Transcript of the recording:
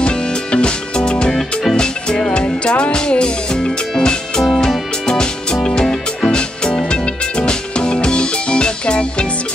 Feel like dying. Look at this.